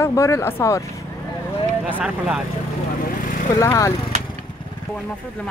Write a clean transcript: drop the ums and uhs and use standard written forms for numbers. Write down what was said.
اخبار الأسعار؟ الأسعار كلها عالية. كلها عالية. هو المفروض لما.